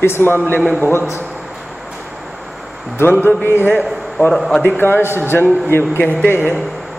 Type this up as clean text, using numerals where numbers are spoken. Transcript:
इस मामले में बहुत द्वंद्व भी है और अधिकांश जन ये कहते हैं।